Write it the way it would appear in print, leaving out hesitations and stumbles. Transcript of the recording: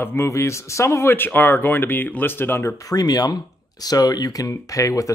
Of movies, some of which are going to be listed under premium, so you can pay with a